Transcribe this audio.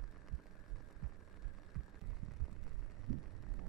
(no speech)